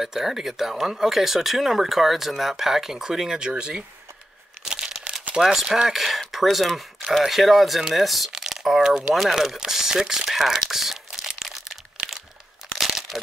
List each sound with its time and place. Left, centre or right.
0.0 s speech: centre
4.6 s crumpling: centre
5.2 s a sound: centre
5.5 s speech: centre
9.1 s crumpling: centre
12.7 s crushing: centre